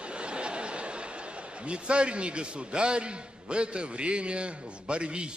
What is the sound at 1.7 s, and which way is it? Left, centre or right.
A man's voice, right.